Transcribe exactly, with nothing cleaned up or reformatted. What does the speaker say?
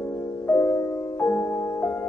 (no speech)